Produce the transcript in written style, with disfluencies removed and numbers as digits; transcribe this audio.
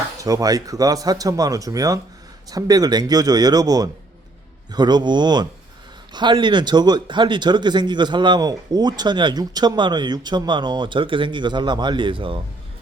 저 바이크가 4천만 원 주면 300을 남겨줘. 여러분, 할리는 저거, 할리 저렇게 생긴 거 살려면 5천이야 6천만 원이야. 6천만 원. 저렇게 생긴 거 살려면 할리에서.